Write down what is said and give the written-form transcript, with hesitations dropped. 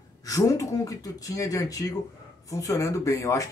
Junto com o que tu tinha de antigo funcionando bem. Eu acho que